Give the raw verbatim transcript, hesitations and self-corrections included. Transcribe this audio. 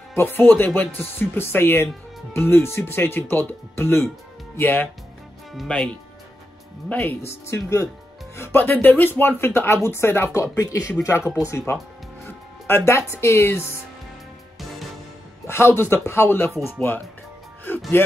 Before they went to Super Saiyan Blue, Super Saiyan God Blue. Yeah, mate, mate, it's too good. But then there is one thing that I would say that I've got a big issue with Dragon Ball Super, and that is, how does the power levels work? Yeah.